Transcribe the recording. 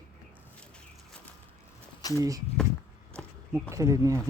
ही मुख्य लेणी आहे.